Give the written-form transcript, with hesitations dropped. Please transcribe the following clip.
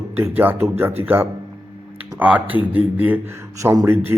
প্রত্যেক জাতক জাতিকা আর্থিক দিক দিয়ে সমৃদ্ধি।